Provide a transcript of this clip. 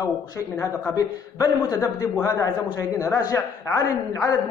أو شيء من هذا القبيل، بل متذبذب. وهذا أعزائي المشاهدين راجع على العدد.